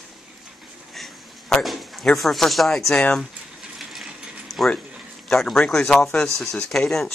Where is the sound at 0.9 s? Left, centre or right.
Centre.